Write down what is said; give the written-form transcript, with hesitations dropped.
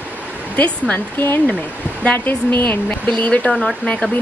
This month के and में, that is May and में। Believe it और नॉट, मैं कभी